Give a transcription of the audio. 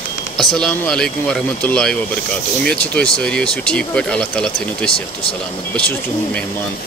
السلام علیکم ورحمۃ اللہ وبرکاتہ۔ اُمید چھِ تُہۍ سٲری ٲسِو ٹھیٖک پٲٹھۍ، اللہ تعالیٰ تھٲینو تُہۍ صحت و سلامت۔ بہٕ چھُس تُہُنٛد مہمان۔